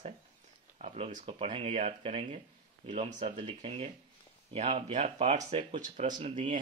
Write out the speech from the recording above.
है। आप लोग इसको पढ़ेंगे, याद करेंगे, विलोम शब्द लिखेंगे। यहाँ पाठ से कुछ प्रश्न दिए।